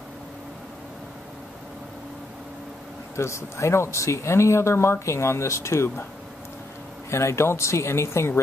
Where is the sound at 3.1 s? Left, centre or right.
Left.